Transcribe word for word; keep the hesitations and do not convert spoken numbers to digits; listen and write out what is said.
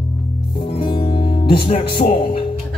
This next song.